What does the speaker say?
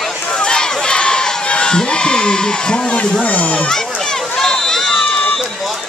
Swapo gets 5 on the ground.